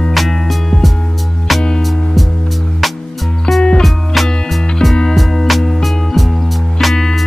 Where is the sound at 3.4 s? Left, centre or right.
Centre.